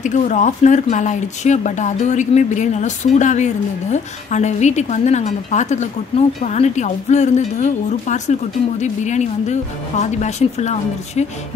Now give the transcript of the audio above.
இதுக்கு ஒரு of an ஹவருக்கு மேலே ஆயிடுச்சு. பட் அது வரைக்குமே பிரியாணி நல்லா சூடாகவே இருந்தது. அண்ட் வீட்டுக்கு வந்து நாங்கள் அந்த பாத்திரத்தில் கொட்டினோம். குவான்டிட்டி அவ்வளோ இருந்தது. ஒரு பார்சல் கொட்டும் போதே பிரியாணி வந்து பாதி பேஷன் ஃபுல்லாக வந்துருச்சு.